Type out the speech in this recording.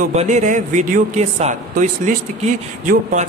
तो बने रहे वीडियो के साथ। तो इस लिस्ट की जो 5